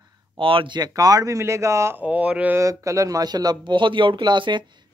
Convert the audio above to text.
और जैकार्ड भी मिलेगा और कलर माशाल्लाह बहुत ही आउट क्लास है।